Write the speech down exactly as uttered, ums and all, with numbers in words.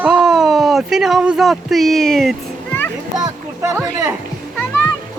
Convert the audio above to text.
Oo, seni havuza attı Yiğit. İmdat, kurtar beni. Tamam.